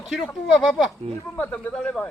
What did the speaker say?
기록 뽑아 봐봐. 1분만 더 매달려봐.